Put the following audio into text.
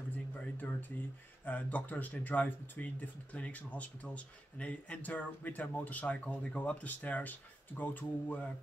Everything very dirty. Doctors, they drive between different clinics and hospitals, and they enter with their motorcycle. They go up the stairs to go to